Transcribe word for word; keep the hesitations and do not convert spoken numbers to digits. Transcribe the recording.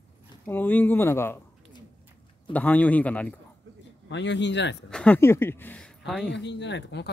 このウイングもなんか、汎用品か何か。汎用品じゃないですかね。汎用品。汎用品じゃないとこの。